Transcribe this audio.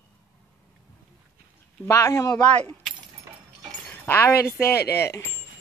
Bought him a bike. I already said that.